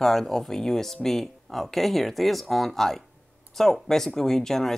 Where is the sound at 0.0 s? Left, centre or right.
Centre.